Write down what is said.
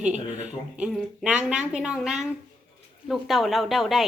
Et le gâteau. อืมนางนางพี่น้องนางลูกเต้าเราเด้าได้